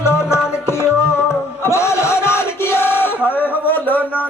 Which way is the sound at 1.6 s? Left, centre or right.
Left.